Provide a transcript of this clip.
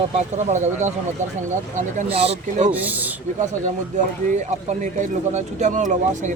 पाचोरा भडगाव विधानसभा मतदारसंघात अनेकांनी आरोप केले होते विकासाच्या मुद्द्यावरती. आपण काही लोकांना चुत्या बनवलं वास.